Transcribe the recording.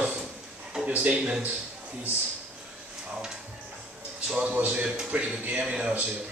Your statement, please. So it was a pretty good game. It's a